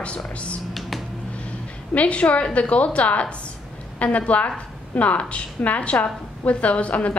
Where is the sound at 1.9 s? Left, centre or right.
Left.